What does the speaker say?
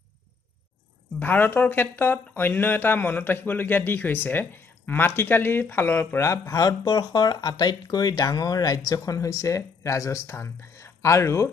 ভাৰতৰ ক্ষেত্ৰত অন্য এটা মনত ৰাখিবলগীয়া দিশ হৈছে, মাটিকালিৰ ফালৰ পৰা ভাৰতবৰ্ষৰ আটাইতকৈ ডাঙৰ ৰাজ্যখন হৈছে ৰাজস্থান আৰু।